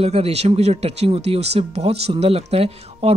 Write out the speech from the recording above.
Colour का रेशम की जो टचिंग होती है उससे बहुत सुंदर लगता है और।